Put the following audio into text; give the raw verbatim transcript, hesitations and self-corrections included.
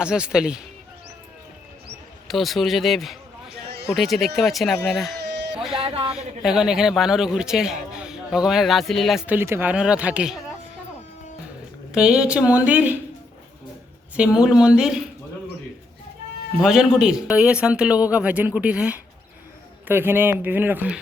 বাসস্থলী। তো সূর্যদেব উঠেছে, দেখতে পাচ্ছেন আপনারা। এখন এখানে বানরও ঘুরছে, ভগবানের রাসলীলাস্থলীতে বানররা থাকে। তো এই হচ্ছে মন্দির, সেই মূল মন্দির ভজন কুটির। তো ये संत लोगों का भजन कुटीर है। তো এখানে বিভিন্ন রকম।